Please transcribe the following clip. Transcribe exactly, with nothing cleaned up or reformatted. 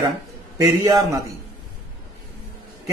പെരിയാർ നദി.